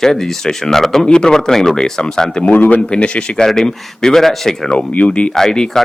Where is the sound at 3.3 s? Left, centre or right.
Centre.